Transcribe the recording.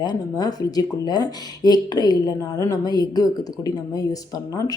நம்ம ஃப்ரிட்ஜுக்குள்ளே egg tray இல்லைனாலும் நம்ம எக்கு வைக்கிறதுக்கு கூடி நம்ம யூஸ் பண்ணலாம்.